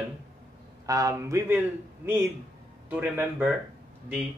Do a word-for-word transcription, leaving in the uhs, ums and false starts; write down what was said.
Um, we will need to remember the